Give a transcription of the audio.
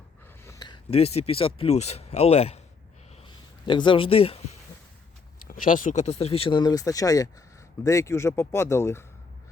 250 плюс. Але, як завжди, часу катастрофічно не вистачає. Деякі вже попадали.